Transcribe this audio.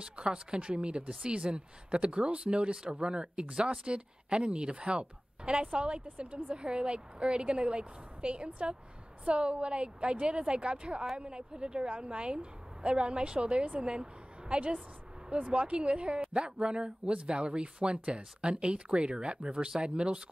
Cross-country meet of the season that the girls noticed a runner exhausted and in need of help. And I saw like the symptoms of her like already gonna like faint and stuff. So what I did is I grabbed her arm and I put it around mine, around my shoulders, and then I just was walking with her. That runner was Valerie Fuentes, an eighth grader at Riverside Middle School.